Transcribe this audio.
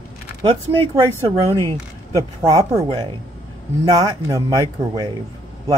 Let's make Rice-A-Roni the proper way, not in a microwave.